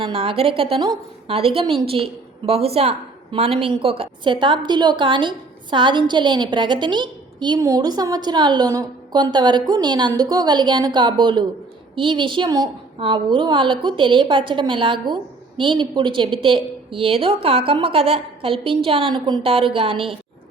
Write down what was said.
నాగరికతను అధిగమించి బహుశా మనమింకొక శతాబ్దిలో కాని సాధించలేని ప్రగతిని ఈ 3 సంవత్సరాల్లోనూ కొంతవరకు నేనందుకోగలిగాను కాబోలు. ఈ విషయము ఆ ఊరు వాళ్లకు తెలియపరచటమెలాగు? నేనిప్పుడు చెబితే ఏదో కాకమ్మ కథ కల్పించాననుకుంటారు గాని.